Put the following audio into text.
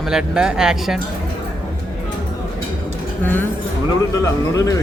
കമലേട്ടന്റെ action. അവനോട് ഉണ്ടല്ലോ, അവനോട് തന്നെ.